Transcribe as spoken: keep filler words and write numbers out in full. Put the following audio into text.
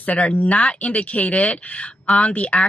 That are not indicated on the